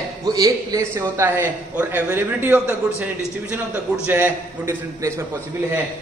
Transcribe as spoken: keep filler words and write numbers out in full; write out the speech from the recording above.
वो एक प्लेस से होता है और availability of the goods यानी distribution of the goods जो है वो डिफरेंट प्लेस पर पॉसिबल है।